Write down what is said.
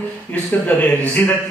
Искат да реализират.